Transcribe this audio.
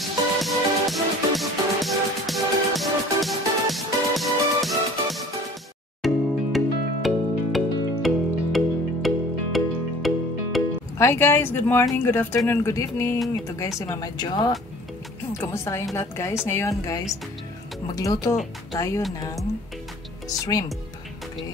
Hi guys! Good morning, good afternoon, good evening. Ito guys si Mama Jo. Kumusta kayong lahat guys? Ngayon guys, magluto tayo ng shrimp. Okay?